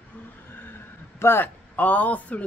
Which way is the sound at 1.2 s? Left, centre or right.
Left.